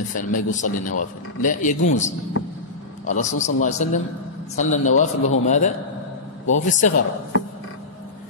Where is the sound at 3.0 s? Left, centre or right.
Left.